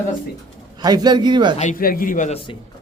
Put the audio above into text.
আছে। হাইফ্লায়ার গিরিবাজ। High flyer গিরিবাজ আছে।